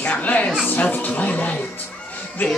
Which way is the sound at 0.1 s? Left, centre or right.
Left.